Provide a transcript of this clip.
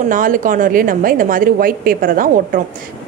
4 கார்னர்லேயும் நம்ம இந்த மாதிரி ஒயிட் பேப்பரை தான் ஒட்டுறோம்.